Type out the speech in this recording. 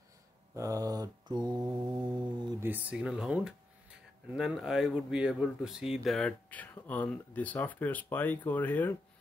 to the SignalHound, and then I would be able to see that on the software spike over here.